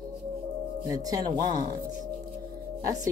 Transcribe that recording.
And the Ten of Wands. I see.